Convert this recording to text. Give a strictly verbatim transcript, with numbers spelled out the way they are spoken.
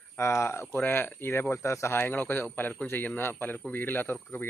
ആ, കുറേ ഇതേപോലത്തെ സഹായങ്ങളൊക്കെ പലർക്കും ചെയ്യുന്ന, പലർക്കും വീടില്ലാത്തവർക്കൊക്കെ.